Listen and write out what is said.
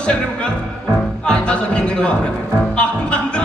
시작해볼까요? 아, 다섯 개 있는 거 같아요. 아, 만들어.